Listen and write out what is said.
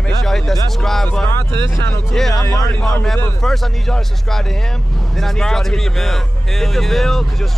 Make sure y'all hit that subscribe button. Subscribe to this channel too. Yeah, I'm already man. But first, I need y'all to subscribe to him. Then I need y'all to hit the bell. Hit the bell, because you'll.